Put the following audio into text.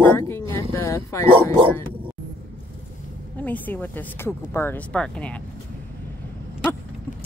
Barking at the fire hydrant. Let me see what this cuckoo bird is barking at.